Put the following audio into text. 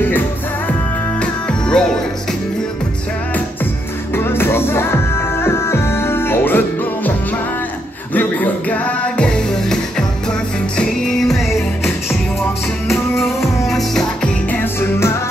Again. Roll it. Cross arm. Hold it. Here we go. God gave her, how perfect he made her. She walks in the room, it's like he answered my.